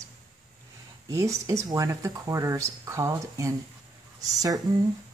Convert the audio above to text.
East is one of the quarters called in certain